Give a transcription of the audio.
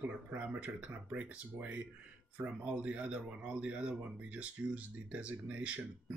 Parameter kind of breaks away from all the other one. All the other one, we just use the designation.